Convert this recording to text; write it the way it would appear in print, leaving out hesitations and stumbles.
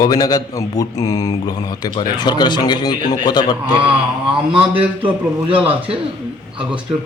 কবে নাগাদ ভোট গ্রহণ হতে পারে? সরকারের সঙ্গে সঙ্গে কোনো কথাবার্তা? আমাদের তো প্রপোজাল আছে আগস্টের।